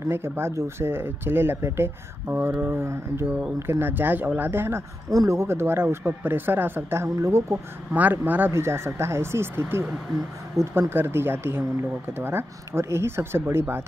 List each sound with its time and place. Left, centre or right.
0.0 s speech: right
5.1 s speech: right
5.5 s speech: right
7.2 s speech: right
7.9 s speech: right
8.5 s speech: right